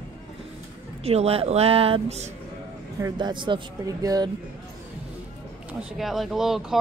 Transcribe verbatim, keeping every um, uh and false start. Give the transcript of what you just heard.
Gillette Labs. Heard that stuff's pretty good. Also got like a little car.